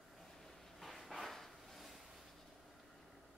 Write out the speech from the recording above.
(no speech)